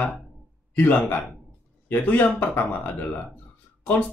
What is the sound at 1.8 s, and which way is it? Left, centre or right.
Speech, left.